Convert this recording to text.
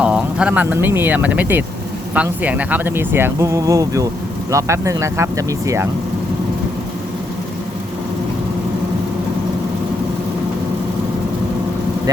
2ถ้าน้ำมันมันไม่มีมันจะไม่ติดฟังเสียงนะครับมันจะมีเสียงบูบูบูอยู่รอแป๊บหนึ่งนะครับจะมีเสียง